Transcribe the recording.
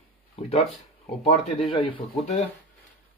Uitați, o parte deja e făcută.